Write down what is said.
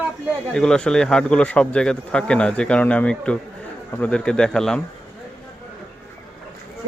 এগুলো আসলে এই হাটগুলো সব জায়গাতে থাকে না, যে কারণে আমি একটু আপনাদেরকে দেখালাম।